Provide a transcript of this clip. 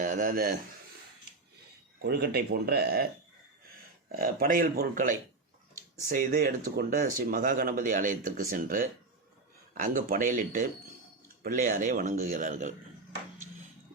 அதாவது கொழுக்கட்டை போன்ற படையல் பொருட்களை செய்து எடுத்துக்கொண்டு ஸ்ரீ மகா கணபதி ஆலயத்திற்கு சென்று அங்கு படையலிட்டு பிள்ளையாரை வணங்குகிறார்கள்.